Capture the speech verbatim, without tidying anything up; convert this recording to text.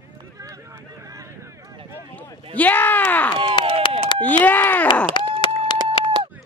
Yeah! Yeah!